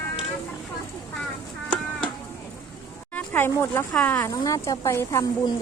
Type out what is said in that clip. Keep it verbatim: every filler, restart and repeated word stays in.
มะละกอสิบบาทค่ะ นาดขายหมดแล้วค่ะ น้องนาดจะไปทำบุญ